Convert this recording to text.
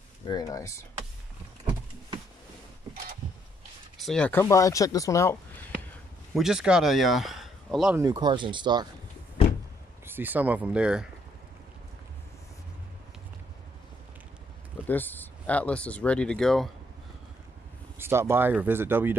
Very nice. So yeah, come by, check this one out. We just got a lot of new cars in stock. See some of them there. But this Atlas is ready to go. Stop by or visit